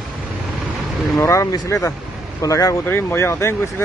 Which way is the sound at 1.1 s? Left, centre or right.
Left.